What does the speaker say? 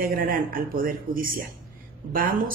Integrarán al Poder Judicial. Vamos.